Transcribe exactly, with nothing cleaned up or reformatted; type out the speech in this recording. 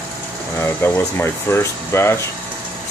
Uh, that was my first batch.